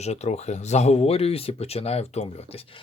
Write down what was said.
Вже трохи заговорююсь і починаю втомлюватись.